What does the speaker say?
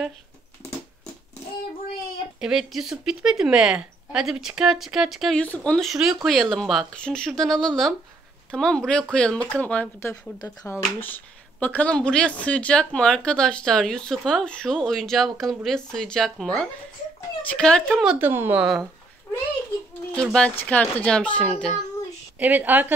Buraya yap. Evet Yusuf, bitmedi mi? Hadi bir çıkar çıkar çıkar. Yusuf, onu şuraya koyalım bak. Şunu şuradan alalım. Tamam, buraya koyalım. Bakalım, ay bu da burada kalmış. Bakalım buraya sığacak mı arkadaşlar Yusuf'a? Şu oyuncağa bakalım buraya sığacak mı? Çıkartamadım mı? Buraya gitmiş. Dur, ben çıkartacağım şimdi. Bağlanmış. Evet arkadaşlar.